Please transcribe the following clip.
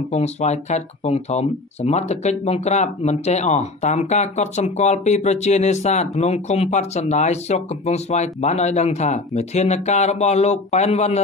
កំពង់ស្វាយ ខេត្តកំពង់ធំ សមត្ថកិច្ចបង្ក្រាបមិនចេះអស់។ តាមការកត់សម្គាល់ពីប្រជានេសាទក្នុងឃុំផាត់សណ្ដាយ ស្រុកកំពង់ស្វាយ បានឲ្យដឹងថា វិធានការរបស់លោកប៉ែនវណ្ណ